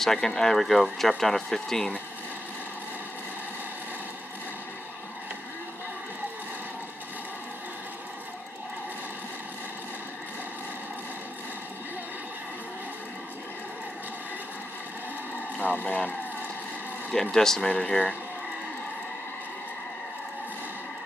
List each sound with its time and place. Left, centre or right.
0.0 s speech: centre
15.5 s a sound: left
17.1 s speech: centre
17.7 s speech: left